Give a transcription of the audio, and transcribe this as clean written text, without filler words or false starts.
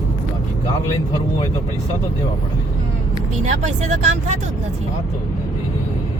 બાકી કાર લઈને ફરવું હોય તો પૈસા તો દેવા પડે. બિના પૈસે તો કામ થતું જ નથી. થતું જ નથી.